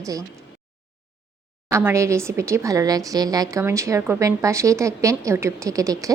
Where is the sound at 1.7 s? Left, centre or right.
Centre.